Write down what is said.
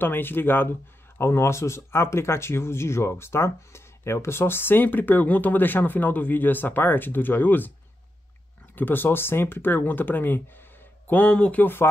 Totalmente ligado aos nossos aplicativos de jogos, tá? O pessoal sempre pergunta, vou deixar no final do vídeo essa parte do Joyouce, que o pessoal sempre pergunta para mim, como que eu faço?